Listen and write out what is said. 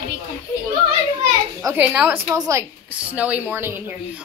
Okay, now it smells like snowy morning in here.